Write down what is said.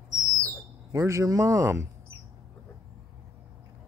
Where's your mom?